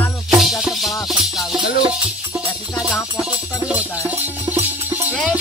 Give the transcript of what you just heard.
में पहुंच जाए तो बड़ा सत्कार होता है। हेलो। ऐसा जहाँ पहुंचे तभी होता है।